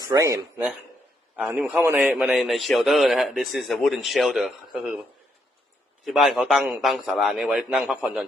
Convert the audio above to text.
Frame นะ นี่มันเข้ามาใน shelter นะฮะ This is a wooden shelter ก็คือ ที่บ้านเขาตั้งศาลานี้ไว้นั่งพักผ่อนหย่อน